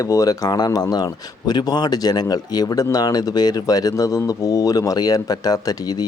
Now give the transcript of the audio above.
പോലെ കാണാൻ വന്നതാണ്. ഒരുപാട് ജനങ്ങൾ, എവിടുന്നാണ് ഇത് പേര് വരുന്നതെന്ന് പോലും അറിയാൻ പറ്റാത്ത രീതി.